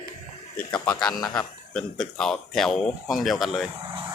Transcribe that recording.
ติดกับประกันนะครับ เป็นตึกแถวแถวห้องเดียวกันเลย